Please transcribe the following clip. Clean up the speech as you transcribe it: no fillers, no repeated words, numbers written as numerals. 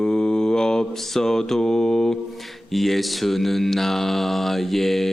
없어도 예수는 나의.